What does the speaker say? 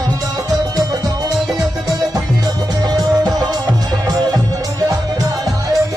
دا درد ونڈاؤنا نی، اج میرے پیراں نے آؤنا۔